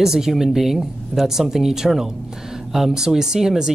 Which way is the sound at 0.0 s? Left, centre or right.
Centre.